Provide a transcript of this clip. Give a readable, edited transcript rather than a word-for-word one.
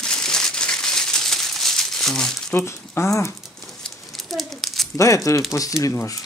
Так, тут... А! Что это? Да, это пластилин ваш.